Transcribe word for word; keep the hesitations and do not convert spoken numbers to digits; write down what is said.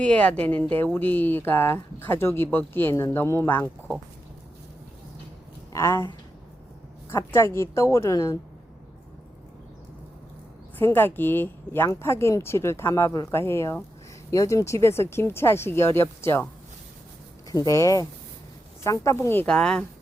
해야 되는데 우리가 가족이 먹기에는 너무 많고, 아, 갑자기 떠오르는 생각이 양파김치를 담아볼까 해요. 요즘 집에서 김치 하시기 어렵죠. 근데 쌍따봉이가